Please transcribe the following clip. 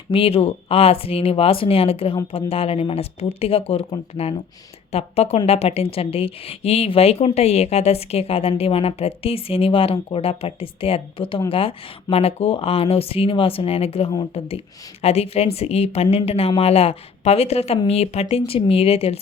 మీరు ఆ శ్రీనివాసుని అనుగ్రహం పొందాలని మనస్ఫూర్తిగా కోరుకుంటున్నాను. తప్పకుండా పఠించండి. ఈ వైకుంఠ ఏకాదశికే కాదండి, మనం ప్రతి శనివారం కూడా పఠిస్తే అద్భుతంగా మనకు ఆ శ్రీనివాసుని అనుగ్రహం ఉంటుంది. అది ఫ్రెండ్స్, ఈ 12 నామాల పవిత్రత మీ పఠించి మీరే తెలుసు.